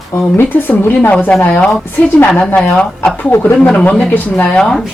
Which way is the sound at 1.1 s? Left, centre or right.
Left.